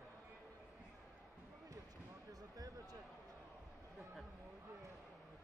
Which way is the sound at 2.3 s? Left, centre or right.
Right.